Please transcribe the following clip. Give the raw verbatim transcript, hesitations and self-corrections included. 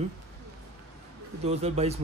दो हज़ार बाईस।